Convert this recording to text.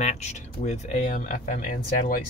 Matched with AM, FM, and satellite.